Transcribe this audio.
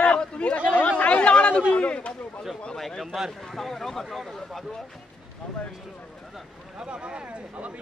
तुम्ही कशाला साईडला वाला तुम्ही. बाबा एक नंबर.